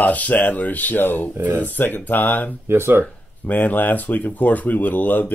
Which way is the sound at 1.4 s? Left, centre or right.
Right.